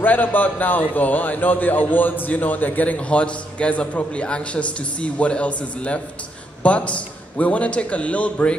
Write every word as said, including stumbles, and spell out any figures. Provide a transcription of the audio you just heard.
Right about now, though, I know the awards, you know, they're getting hot. Guys are probably anxious to see what else is left. But we want to take a little break.